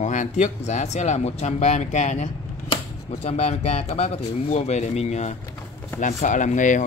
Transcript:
Hàn thiếc giá sẽ là 130k nhé. 130k các bác có thể mua về để mình làm thợ làm nghề.